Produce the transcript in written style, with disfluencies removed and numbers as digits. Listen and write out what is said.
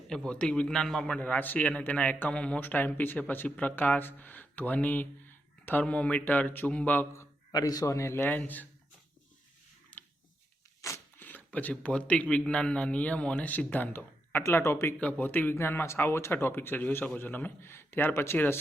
એ ભૌતિક વિજ્ઞાનમાં પણ રાશિ અને તેના એકમો મોસ્ટ આઈએમપી છે. પછી પ્રકાશ, ધ્વનિ, થર્મોમીટર, ચુંબક, અરીસો અને લેન્સ, પછી ભૌતિક વિજ્ઞાનના નિયમો અને સિદ્ધાંતો. આટલા ટોપિક ભૌતિક વિજ્ઞાનમાં સાવ ઓછા ટોપિક છે, જોઈ શકો છો તમે. ત્યાર પછી.